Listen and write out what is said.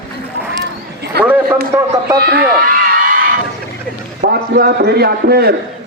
मुळे संतोष दत्तात्रेय. पाचव्या फेरी अखेर.